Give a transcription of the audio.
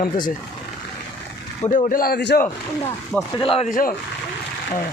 নামতেছে। ওটা ওটা লাগা দিছো, বস্তাটা লাগা দিছো। হ্যাঁ।